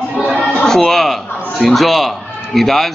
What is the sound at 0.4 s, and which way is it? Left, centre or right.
Chatter, left.